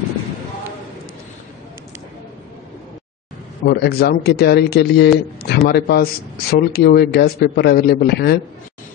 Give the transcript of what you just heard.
और एग्ज़ाम की तैयारी के लिए हमारे पास सोल्व किए हुए gas paper available हैं।